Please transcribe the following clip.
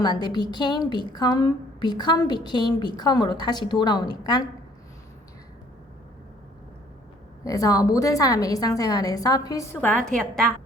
안 돼. became, become, become, became, become으로 다시 돌아오니까. 그래서 모든 사람의 일상생활에서 필수가 되었다.